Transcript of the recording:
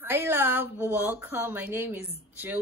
Hi love, welcome. My name is